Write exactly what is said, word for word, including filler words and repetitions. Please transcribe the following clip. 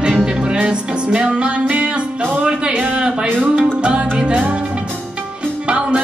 Темпе престо, смена мест, только я пою, а гитара. Полна.